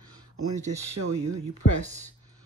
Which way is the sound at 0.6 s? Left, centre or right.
Right.